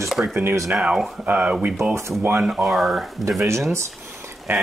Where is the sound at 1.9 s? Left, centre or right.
Right.